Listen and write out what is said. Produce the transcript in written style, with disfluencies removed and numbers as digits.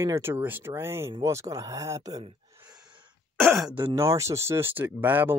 To restrain, what's going to happen? The narcissistic Babylon.